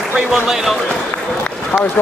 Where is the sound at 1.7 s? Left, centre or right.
Left.